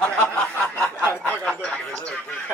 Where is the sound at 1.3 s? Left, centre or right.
Left.